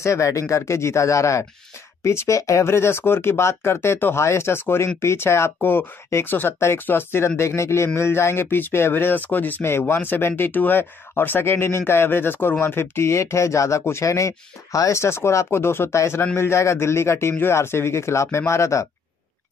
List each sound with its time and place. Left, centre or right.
0.0 s speech: left